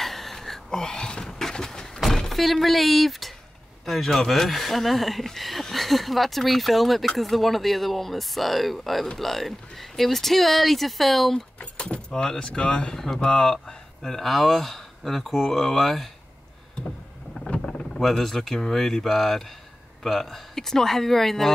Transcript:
Oh. Feeling relieved. Deja vu. I know. I've had to refilm it because the one at the other one was so overblown. It was too early to film. Right, let's go. We're about an hour and a quarter away. Weather's looking really bad, but it's not heavy rain though.